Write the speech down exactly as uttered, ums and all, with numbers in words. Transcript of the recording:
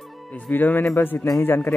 इस वीडियो में मैंने बस इतना ही जानकारी।